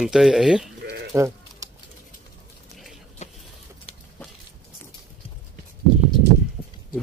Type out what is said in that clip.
انتهي اهي. ها.